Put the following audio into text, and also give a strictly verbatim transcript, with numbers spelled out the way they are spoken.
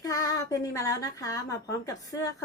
ค่ะเพนนีมาแล้วนะคะ มาพร้อมกับเสื้อ